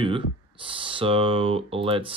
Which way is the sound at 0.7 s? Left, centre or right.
Centre.